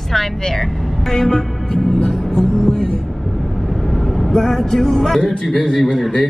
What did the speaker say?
Time there. They're too busy with their day.